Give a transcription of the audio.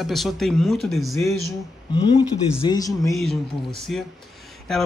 A pessoa tem muito desejo, muito desejo mesmo por você. Ela